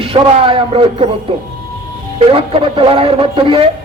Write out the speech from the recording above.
সবাই আমরা ঐক্যবদ্ধ। এই ঐক্যবদ্ধ লড়াইয়ের মধ্য দিয়ে।